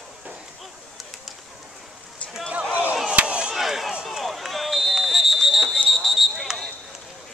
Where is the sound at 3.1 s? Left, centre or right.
Right.